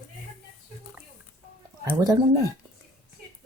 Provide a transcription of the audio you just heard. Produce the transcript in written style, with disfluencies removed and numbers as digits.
아이고, 잘 먹네.